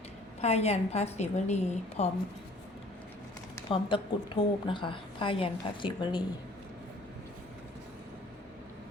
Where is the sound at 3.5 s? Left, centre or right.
Left.